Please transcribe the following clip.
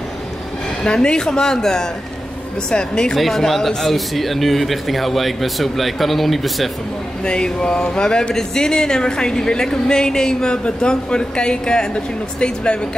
Na 9 maanden. Besef, 9 maanden Aussie en nu richting Hawaii. Ik ben zo blij. Ik kan het nog niet beseffen, man. Nee, wow. Maar we hebben er zin in en we gaan jullie weer lekker meenemen. Bedankt voor het kijken en dat jullie nog steeds blijven kijken.